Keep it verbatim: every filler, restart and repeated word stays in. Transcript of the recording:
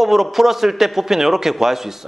으로 풀었을 때 부피는 이렇게 구할 수 있어요.